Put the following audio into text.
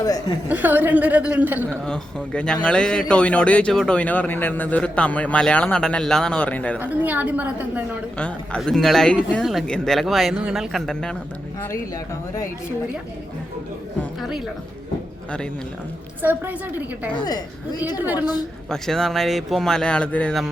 അവർ രണ്ടുപേരും അതിലുണ്ടല്ലോ. ഓക്കെ, ഞങ്ങള് ടോവിനോട് ചോദിച്ചപ്പോൾ ടോവിനോ പറഞ്ഞിട്ടുണ്ടായിരുന്നത് ഒരു തമിഴ് മലയാള നടനല്ല എന്നാണ് പറഞ്ഞിട്ടുണ്ടായിരുന്നത്. അത് നീ ആദ്യം പറയാത്ത എന്താ എന്നോട്? അത് നിങ്ങളായി എന്തേലൊക്കെ വായന്ന് വീണാൽ കണ്ടന്റാണ്, അതാണ്. അറിയില്ല കേട്ടോ, ഒരു ഐഡിയ. സൂര്യ അറിയില്ലടാ. അറിയുന്നില്ല. സർപ്രൈസ് ആയിട്ടിരിക്കട്ടെ, തിയേറ്റർ വരുമ്പം. പക്ഷേ എന്ന് പറഞ്ഞാൽ ഇപ്പോൾ മലയാളത്തിൽ.